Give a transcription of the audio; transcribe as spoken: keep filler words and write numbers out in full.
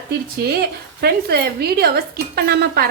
வத்திடுச்சு. Friends, வீடியோவை skip பண்ணாமல் பாருங்கள்.